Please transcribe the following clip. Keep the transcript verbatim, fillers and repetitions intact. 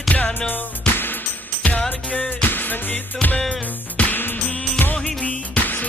जानो प्यार के संगीत में। मोहिनी।